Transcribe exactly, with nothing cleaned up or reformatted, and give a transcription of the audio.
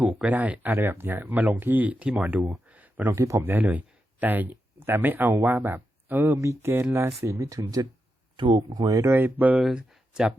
ถูกก็ได้อะไรแบบเนี้ยมาลงที่ที่หมอดูมาลงที่ผมได้เลย แต่แต่ไม่เอาว่าแบบ เออ มีเกณฑ์ราศีมิถุนจะ ถูกหวยรวยเบอร์จับ